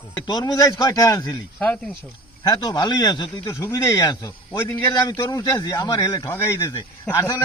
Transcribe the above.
তরমুজ আইস কয়টা আনছিলি? 350। হ্যাঁ, তো ভালোই আনছো, তুই তো সুবিধাই আনছো। ওই দিনকে যে আমি তরমুজ আনছি, আমার হেলে ঠগাই দিয়েছে আসলে।